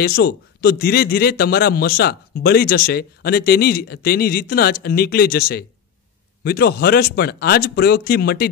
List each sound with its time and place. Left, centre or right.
0.0 s a man's voice: left